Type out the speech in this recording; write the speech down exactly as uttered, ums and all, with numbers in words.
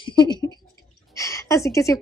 Así que si